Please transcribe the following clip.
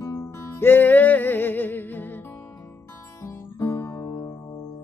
Yeah.